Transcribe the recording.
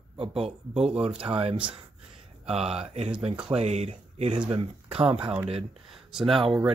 A boatload of times. It has been clayed. It has been compounded. So now we're ready.